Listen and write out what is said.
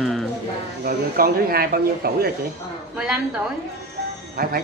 Rồi người con thứ hai bao nhiêu tuổi rồi chị? 15 tuổi. Phải.